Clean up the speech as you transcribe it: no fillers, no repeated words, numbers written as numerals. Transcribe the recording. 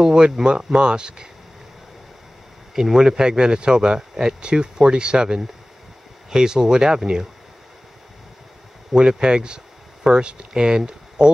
Hazelwood Mosque in Winnipeg, Manitoba at 247 Hazelwood Avenue, Winnipeg's first and